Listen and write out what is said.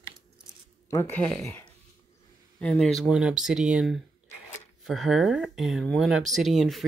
Okay. And there's one obsidian for her and one obsidian for